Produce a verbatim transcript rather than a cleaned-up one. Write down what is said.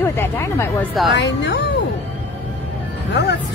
What that dynamite was, though. I know. Well, let's